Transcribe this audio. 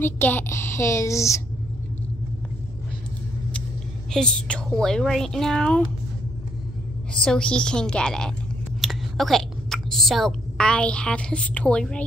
To get his toy right now so he can get it. Okay, so I have his toy right.